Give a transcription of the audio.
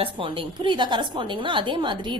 Corresponding. புரியுதா? கரஸ்பாண்டிங்னா அதே மாதிரி.